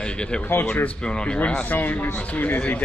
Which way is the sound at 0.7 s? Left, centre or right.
Left.